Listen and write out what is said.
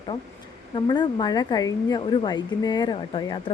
നമ്മൾ മഴ കഴിഞ്ഞ ഒരു വൈകുന്നേരം കേട്ടോ യാത്ര.